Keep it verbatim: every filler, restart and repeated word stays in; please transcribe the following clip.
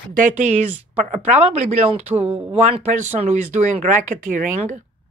That is pr- probably belong to one person who is doing racketeering.